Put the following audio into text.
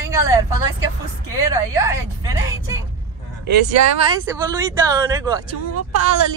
Hein, galera? Pra nós que é fusqueiro aí, ó, é diferente, hein? Esse já é mais evoluidão, né, Gó? Tinha um Opala ali.